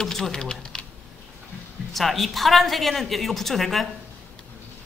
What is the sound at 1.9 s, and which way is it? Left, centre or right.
A woman's voice, centre.